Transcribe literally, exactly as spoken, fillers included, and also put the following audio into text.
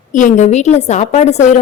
எங்க வீட்டுல சாப்பாடு செய்யற.